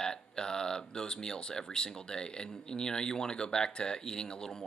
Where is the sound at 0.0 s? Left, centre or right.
Centre.